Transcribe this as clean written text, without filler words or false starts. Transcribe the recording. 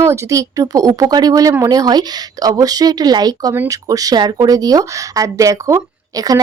যদি একটু উপকারী বলে মনে হয় তো অবশ্যই একটা like, comment, share করে দিও। আর দেখো এখানে।